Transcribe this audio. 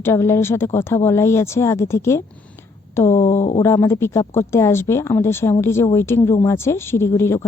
ট্রাভেলারের সাথে কথা বলাই আছে আগে থেকে, তো ওরা আমাদের পিক আপ করতে আসবে। আমাদের শ্যামলী যে ওয়েটিং রুম আছে শিলিগুড়ির ওখানে।